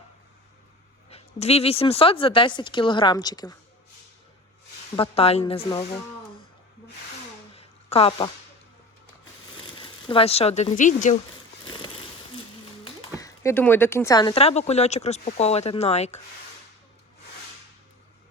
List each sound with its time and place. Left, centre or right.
1.1 s speech: left
4.9 s speech: left
7.5 s a sound: left
9.7 s speech: left
11.6 s a sound: centre
12.8 s speech: centre